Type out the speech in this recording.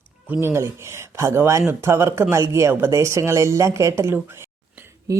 കുഞ്ഞുങ്ങളെ, ഭഗവാൻ ഉദ്ധവർക്ക് നൽകിയ ഉപദേശങ്ങളെല്ലാം കേട്ടല്ലോ. ഈ